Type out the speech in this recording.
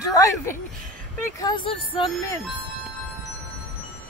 Driving because of some mints.